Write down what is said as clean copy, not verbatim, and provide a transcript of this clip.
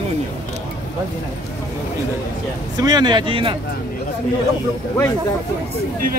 Simu yone yagirina. Where is that phone?